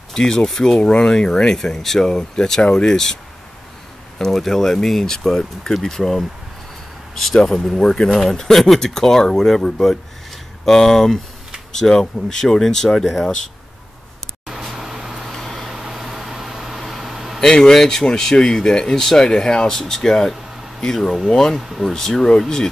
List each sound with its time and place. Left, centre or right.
0.1 s speech: centre
4.4 s speech: centre
7.4 s speech: centre
14.5 s vehicle: centre
15.3 s a sound: centre
15.7 s air conditioning: centre
17.4 s speech: centre
21.5 s speech: centre
21.8 s speech: centre